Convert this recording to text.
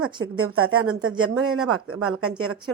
रक्षक देवता त्यानंतर जन्मलेल्या बालकांचे रक्षण.